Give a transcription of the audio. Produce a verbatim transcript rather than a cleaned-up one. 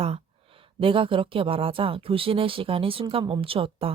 내가 그렇게 말하자 교실의 시간이 순간 멈추었다.